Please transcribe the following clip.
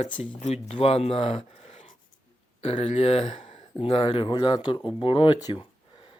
Йдуть два на реле, на регулятор оборотів.